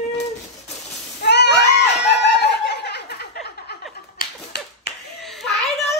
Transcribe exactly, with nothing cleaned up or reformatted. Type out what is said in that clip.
Finally!